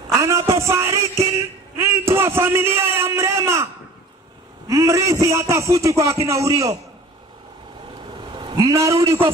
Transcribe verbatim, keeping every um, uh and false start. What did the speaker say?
Anapofariki mtu wa familia ya Mrema, mrithi hatafuti kwa wakina Urio, mnarudi kwa.